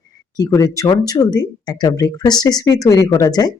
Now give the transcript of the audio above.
কি করে চটজলদি একটা ব্রেকফাস্ট রেসিপি তৈরি করা যায়।